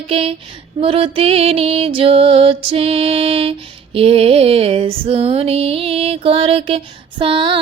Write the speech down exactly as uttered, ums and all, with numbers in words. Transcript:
మృతిని జోచే యేసుని కొరకే. సా.